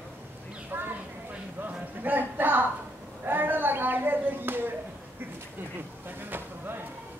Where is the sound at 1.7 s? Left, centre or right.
Right.